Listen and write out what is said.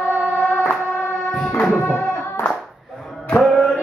Beautiful. But